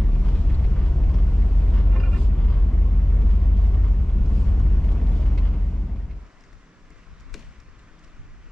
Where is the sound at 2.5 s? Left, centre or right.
Centre.